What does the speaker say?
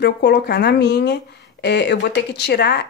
Pra eu colocar na minha, eu vou ter que tirar.